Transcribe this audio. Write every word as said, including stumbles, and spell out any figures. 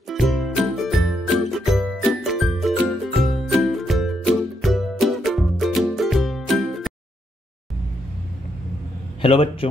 Hello बच्चों।